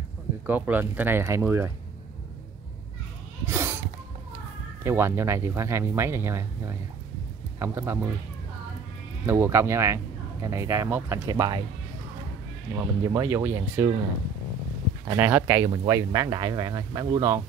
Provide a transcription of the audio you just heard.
Cái cốt lên tới đây là 20 rồi. Cái hoành chỗ này thì khoảng 20 mấy rồi nha bạn, không tới 30. Nuôi bồ công nha bạn. Cái này ra mốt thành khe bài. Nhưng mà mình vừa mới vô cái vàng xương rồi. Tại nay hết cây rồi mình quay mình bán đại các bạn ơi, bán lúa non.